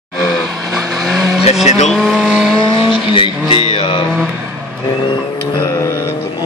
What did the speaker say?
Précédent, puisqu'il a été